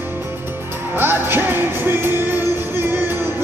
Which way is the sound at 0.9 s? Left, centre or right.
Right.